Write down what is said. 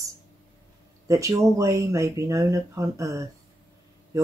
That your way may be known upon earth, your